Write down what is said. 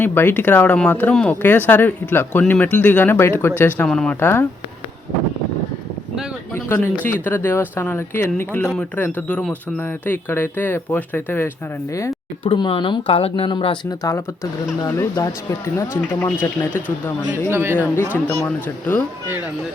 బయటికి రావడం మాత్రం ఒకేసారి ఇట్లా కొన్ని మెట్లు దిగానే బయటకు వచ్చేసినాం అనమాట. ఇక్కడ నుంచి ఇతర దేవస్థానాలకి ఎన్ని కిలోమీటర్ ఎంత దూరం వస్తుందని అయితే ఇక్కడైతే పోస్ట్ అయితే వేసినారండి. ఇప్పుడు మనం కాలజ్ఞానం రాసిన తాళపత్ర గ్రంథాలు దాచిపెట్టిన చింతమాను చెట్టును అయితే చూద్దామండి. ఇదే అండి చింతమాను చెట్టు.